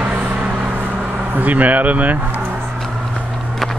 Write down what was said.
Is he mad in there?